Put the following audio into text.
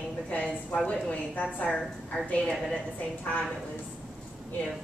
Because why wouldn't we? That's our data, but at the same time, it was, you know,